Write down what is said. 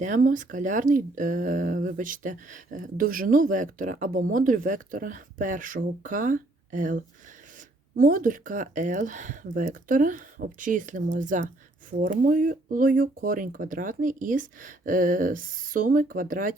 Скалярний, вибачте, довжину вектора або модуль вектора першого КЛ. Модуль КЛ вектора обчислимо за формулою корінь квадратний із суми квадратів.